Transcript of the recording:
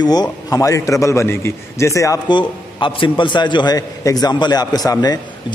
वो हमारी ट्रबल बनेगी। जैसे आपको आप सिंपल सा जो है एग्जाम्पल है आपके सामने।